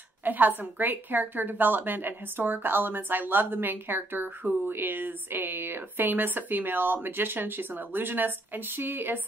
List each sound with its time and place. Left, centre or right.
0.2 s a woman's voice: right